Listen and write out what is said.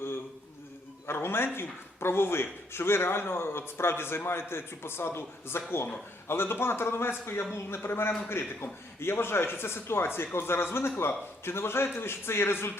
Аргументів правових, що ви реально от справді займаєте цю посаду законно. Але до пана Тарновецького я був непримиренним критиком. І я вважаю, що ця ситуація, яка от зараз виникла, чи не вважаєте ви, що це є результат?